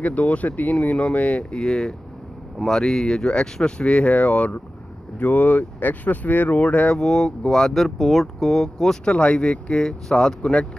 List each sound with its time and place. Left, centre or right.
0.0 s speech: left
7.0 s speech: centre
9.1 s speech: left